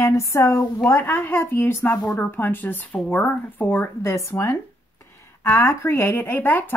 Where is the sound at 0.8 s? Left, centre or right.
Left.